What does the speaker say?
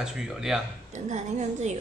去有量。等等，你看这里。